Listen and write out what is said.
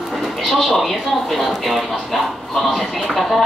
少々見えづらくなっておりますが、この雪原下から。